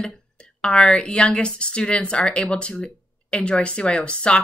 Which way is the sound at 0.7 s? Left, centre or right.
Centre.